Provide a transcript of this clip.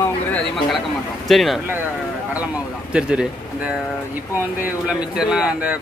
மாவுங்கிறது அதிகமாக கலக்க மாட்டோம். சரிண்ணா. உள்ள கடலை மாவு தான். சரி சரி. அந்த இப்போ வந்து உள்ள மிச்சர்லாம் அந்த.